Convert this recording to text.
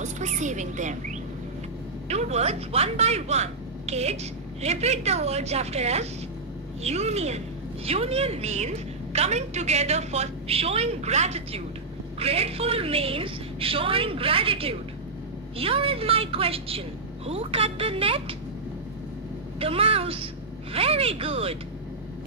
For saving them. Two words one by one. Kids, repeat the words after us. Union. Union means coming together for showing gratitude. Grateful means showing gratitude. Here is my question. Who cut the net? The mouse. Very good.